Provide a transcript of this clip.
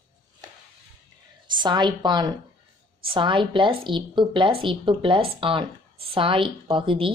சாய்ப்பான். Sai plus இப்பு plus இப்பு plus on. Sai பகுதி.